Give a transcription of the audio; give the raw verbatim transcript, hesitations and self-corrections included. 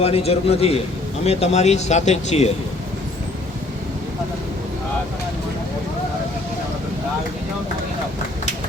જરૂર નથી, અમે તમારી સાથે જ છીએ.